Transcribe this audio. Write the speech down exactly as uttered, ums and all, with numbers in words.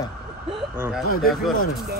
Hai, dă filmare.